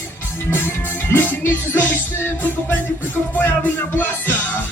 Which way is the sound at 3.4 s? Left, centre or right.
Left.